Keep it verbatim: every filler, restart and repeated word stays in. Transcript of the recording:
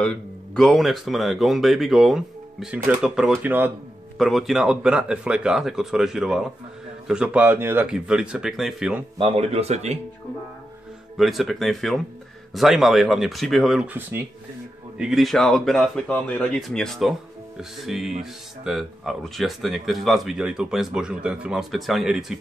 Gone, jak se to jmenuje? Gone Baby Gone. Myslím, že je to prvotina, prvotina od Bena Afflecka, jako co režíroval. Každopádně je taky velice pěkný film. Mámo, líbil se ti? Velice pěkný film. Zajímavý, hlavně příběhově luxusní. I když já od Bena Afflecka mám nejraději Město. Jestli jste, a určitě jste někteří z vás viděli, to úplně zbožňuju, ten film mám speciální edici.